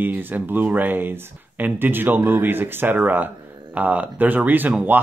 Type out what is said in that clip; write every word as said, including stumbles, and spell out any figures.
And Blu-rays and digital movies, et cetera. Uh, there's a reason why.